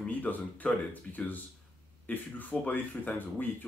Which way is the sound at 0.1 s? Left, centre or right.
Left.